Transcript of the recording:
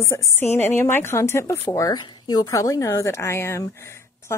Seen any of my content before, you will probably know that I am plus